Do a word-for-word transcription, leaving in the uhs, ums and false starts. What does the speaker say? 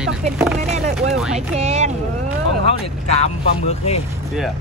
ต้องเป็นกุ้งแน่ๆเลยโอ้ยหอยแครง ของเขาเนี่ยกามปลาหมึกเฮ้ย เนี่ย